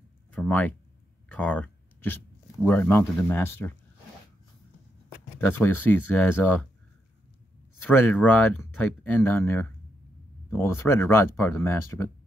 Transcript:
for my car, just where I mounted the master. That's why you'll see it has a threaded rod type end on there. Well, the threaded rod's part of the master, but